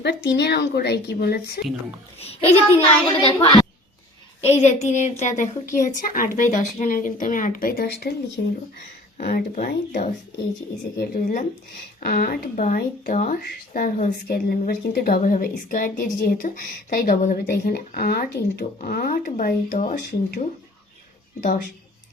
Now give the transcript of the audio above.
এবার তিনের অঙ্কটাই কি বলেছে? তিনের অঙ্ক। এই যে তিনের অঙ্কটা দেখো, এই যে তিনেরটা দেখো কি হচ্ছে, 8 বাই 10। এখানে কিন্তু আমি 8 বাই 10টা লিখে দিব, 8 বাই 10। এই যে is equal to দিলাম 8 বাই 10, তার হোল স্কোয়ার দিলাম। এবার কিন্তু ডবল হবে, স্কোয়ার দিয়ে যেহেতু তাই ডবল হবে, তাই এখানে 8 ইন্টু 8 বাই 10 into 10।